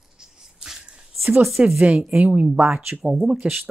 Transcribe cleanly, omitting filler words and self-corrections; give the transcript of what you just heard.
Se você vem em um embate com alguma questão,